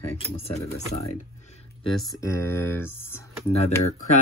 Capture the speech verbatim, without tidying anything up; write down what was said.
Okay, we'll set it aside. This is another craft.